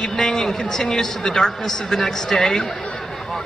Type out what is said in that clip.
Evening and continues to the darkness of the next day.